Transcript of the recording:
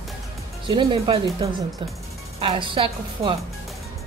Ce n'est même pas de temps en temps. À chaque fois.